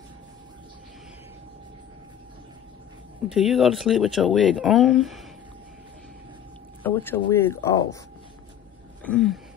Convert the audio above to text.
Do you go to sleep with your wig on or with your wig off?